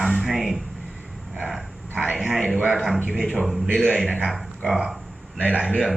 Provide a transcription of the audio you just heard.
ำให้ ถ่ายให้หรือว่าทำคลิปให้ชมเรื่อยๆนะครับ ก็หลายๆเรื่อง